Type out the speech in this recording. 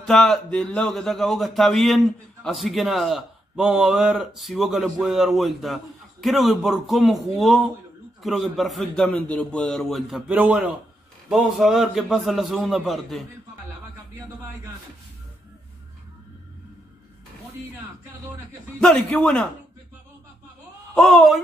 Está del lado que ataca Boca, está bien, así que nada, vamos a ver si Boca lo puede dar vuelta. Creo que por cómo jugó, creo que perfectamente lo puede dar vuelta. Pero bueno, vamos a ver qué pasa en la segunda parte. Dale, qué buena. ¡Oh!